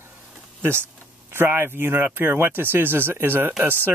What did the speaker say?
This drive unit up here, and what this is is a